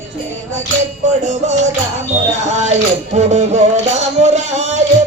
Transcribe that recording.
సేవకెప్పుడు పోదామురా? ఎప్పుడు పోదామురా?